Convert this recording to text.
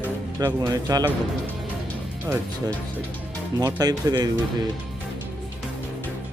Truck में चालक। अच्छा, मोटरसाइकिल से गए हुए थे।